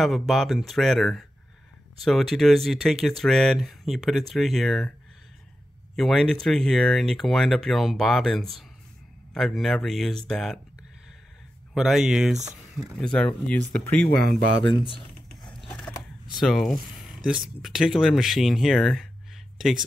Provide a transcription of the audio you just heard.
Have a bobbin threader. So what you do is you take your thread, you put it through here, you wind it through here, and you can wind up your own bobbins. I've never used that. What I use is I use the pre-wound bobbins. So this particular machine here takes